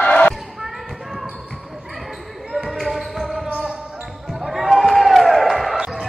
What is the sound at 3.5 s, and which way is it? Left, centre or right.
Basketball bounce, right.